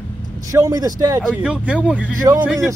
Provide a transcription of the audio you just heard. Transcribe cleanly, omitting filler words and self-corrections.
Show me the statute. Oh, you'll get one because you get a ticket.